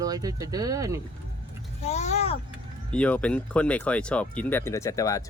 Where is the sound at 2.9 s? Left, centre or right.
Centre.